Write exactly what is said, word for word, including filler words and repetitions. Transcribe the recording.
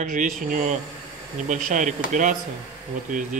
Также есть у него небольшая рекуперация, вот ее здесь.